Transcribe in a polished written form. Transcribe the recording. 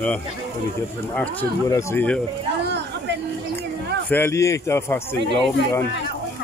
Ja, wenn ich jetzt um 18 Uhr das sehe, verliere ich da fast den Glauben dran.